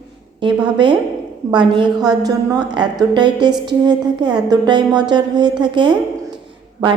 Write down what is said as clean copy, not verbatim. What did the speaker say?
এভাবে বানিয়ে খাওয়ার জন্য এতটাই টেস্টি হয়ে থাকে, এতটাই মজার হয়ে থাকে।